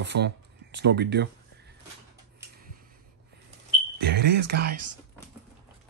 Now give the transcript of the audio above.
Phone. It's no big deal. There it is, guys.